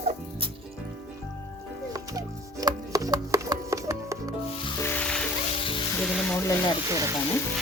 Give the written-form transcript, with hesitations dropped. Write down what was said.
ഇതിന്റെ മുകളിലെല്ലാം അടിച്ചു കൊടുക്കാണ്.